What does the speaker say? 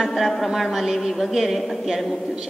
માત્રા પ્રમાણમાં લેવી વગેરે અત્યારે મૂક્યું છે.